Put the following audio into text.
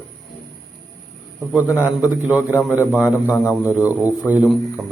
അതുപോലെ തന്നെ 50 കിലോഗ്രാം വരെ ഭാരം താങ്ങാവുന്ന ഒരു റൂഫ് റെയിലും.